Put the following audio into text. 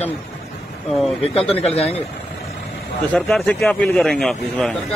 Vehicle तो निकल जाएंगे। तो सरकार से क्या अपील करेंगे आप इस बारे में?